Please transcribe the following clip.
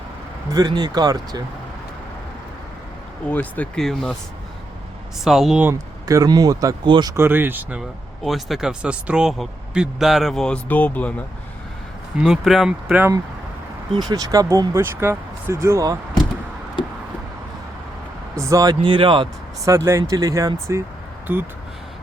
Дверній карті. Ось такий у нас салон, кермо також коричневе. Ось таке все строго, під дерево оздоблене. Ну прям пушечка, бомбочка, всі діла. Задній ряд, все для інтелігенції. Тут.